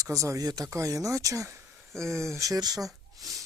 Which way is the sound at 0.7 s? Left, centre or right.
Right.